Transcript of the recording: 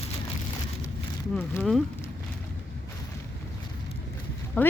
Угу. Але